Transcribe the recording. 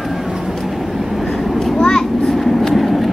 What?